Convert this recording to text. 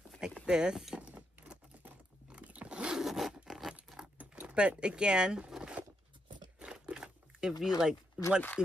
Like this. But again, if you like want,